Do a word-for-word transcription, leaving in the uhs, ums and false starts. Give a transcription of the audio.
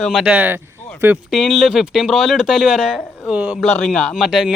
മറ്റേ ഫിഫ്റ്റീനിൽ ഫിഫ്റ്റീൻ പ്രോയിൽ എടുത്താൽ വരെ ബ്ലറിങ്ങാ മറ്റേ.